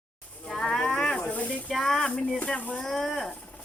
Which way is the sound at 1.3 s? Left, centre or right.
Left.